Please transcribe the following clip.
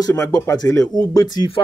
Sì máa gbọ́ pa tẹ́lẹ̀, ó gbé ti ifá.